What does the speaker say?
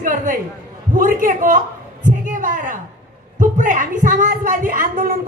गर्दै हुर्केको चेगेभारा थुप्रै हामी समाजवादी आन्दोलन।